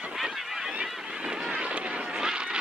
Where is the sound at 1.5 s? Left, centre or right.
Right.